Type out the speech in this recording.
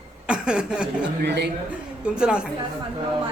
Building. तुमचं नाव सांगा. माझं नाव.